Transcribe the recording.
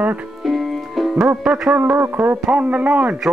No better look upon the lines.